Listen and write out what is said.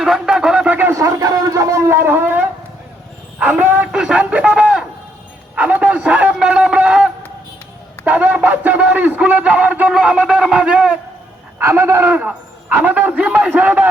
ঘন্টা খোলা থাকে, সরকারের যেমন লাভ হবে, আমরা একটু শান্তি পাবো। আমাদের সাহেব ম্যাডামরা তাদের বাচ্চাদের স্কুলে যাওয়ার জন্য আমাদের মাঝে আমাদের জিম্মায় ছেড়ে দেয়।